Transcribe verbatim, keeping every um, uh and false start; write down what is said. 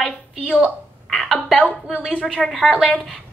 I feel about Lily's return to Heartland.